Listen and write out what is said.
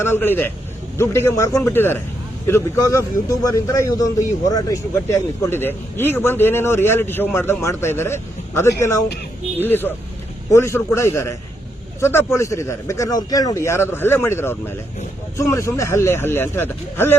ಚಾನಲ್ಗಳಿದೆ, ದುಡ್ಡಿಗೆ ಮಾರ್ಕೊಂಡು ಬಿಟ್ಟಿದ್ದಾರೆ. ಇದು because of YouTuber ಇಂದ ಇದೊಂದು ಈ ಹೋರಾಟ ಇಷ್ಟು ಗಟ್ಟಿಯಾಗಿ ನಿಂತ್ಕೊಂಡಿದೆ. ಈಗ ಬಂದು ಏನೇನೋ ರಿಯಾಲಿಟಿ ಶೋ ಮಾಡ್ದಾಗ ಮಾಡ್ತಾ ಇದ್ದಾರೆ. ಅದಕ್ಕೆ ನಾವು ಇಲ್ಲಿ ಪೊಲೀಸರು ಕೂಡ ಇದ್ದಾರೆ, ಸ್ವತಃ ಪೊಲೀಸರು ಇದ್ದಾರೆ. ಬೇಕಾದ್ರೆ ಅವ್ರು ಕೇಳಿ ನೋಡಿ, ಯಾರಾದ್ರೂ ಹಲ್ಲೆ ಮಾಡಿದ್ರೆ ಅವ್ರ ಮೇಲೆ. ಸುಮ್ಮನೆ ಸುಮ್ಮನೆ ಹಲ್ಲೆ ಹಲ್ಲೆ ಅಂತ ಹೇಳ್ತಾರೆ. ಹಲ್ಲೆ.